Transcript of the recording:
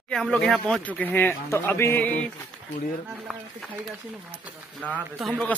हम लोग यहाँ पहुंच चुके हैं। तो अभी तो हम लोग का।